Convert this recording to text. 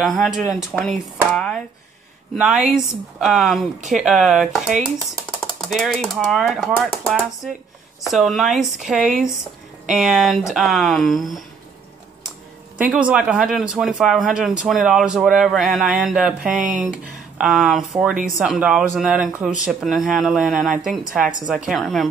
125. Nice case, very hard plastic. So nice case, and I think it was like $125, $120 or whatever, and I end up paying 40 something dollars, and that includes shipping and handling, and I think taxes. I can't remember.